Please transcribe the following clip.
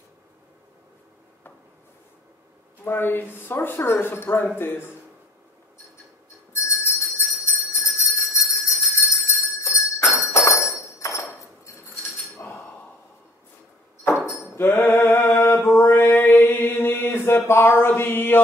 My Sorcerer's Apprentice. The brain is a parody.